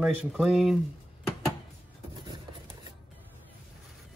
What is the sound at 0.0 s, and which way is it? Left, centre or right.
Speech, centre.